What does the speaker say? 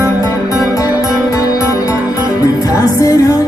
We pass it.